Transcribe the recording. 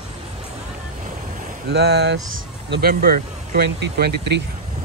Last November 2023.